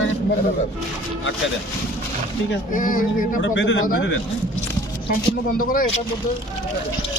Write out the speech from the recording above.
আটকা দেন। ঠিক আছে। ওটা বেঁধে দেন, বেঁধে দেন। সম্পূর্ণ বন্ধ করে এটার মধ্যে।